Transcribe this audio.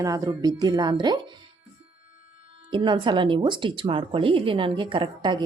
ಏನಾದರೂ ಬಿದ್ದಿಲ್ಲ ಅಂದರೆ ಇನ್ನೊಂದು ಸಲ ನೀವು ಸ್ಟಿಚ್ ಮಾಡ್ಕೊಳ್ಳಿ. ಇಲ್ಲಿ ನನಗೆ ಕರೆಕ್ಟಾಗಿ.